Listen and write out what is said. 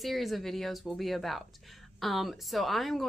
Series of videos will be about. So I'm going